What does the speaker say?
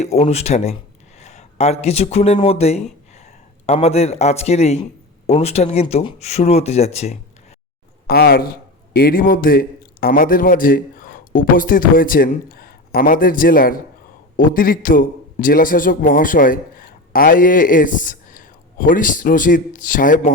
অনুষ্ঠানে। আর কিছুক্ষণের মধ্যেই আমাদের আজকের এই অনুষ্ঠান কিন্তু শুরু হতে যাচ্ছে। আর এরই মধ্যে আমাদের মাঝে উপস্থিত হয়েছেন আমাদের জেলার অতিরিক্ত জেলাশাসক মহাশয় আইএএস হরিশ রশিদ সাহেব।